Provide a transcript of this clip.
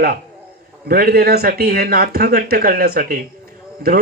भेट देण्यासाठी, हे नातं घट्ट करण्यासाठी. दृढ.